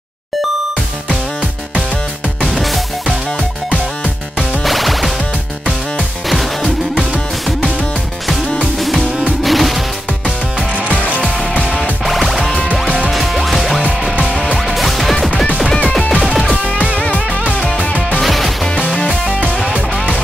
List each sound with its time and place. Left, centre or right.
2.5 s music: centre
4.6 s music: centre
8.7 s music: centre
12.1 s music: centre
14.2 s music: centre
14.7 s music: centre
15.7 s music: centre
17.0 s music: left
18.2 s music: centre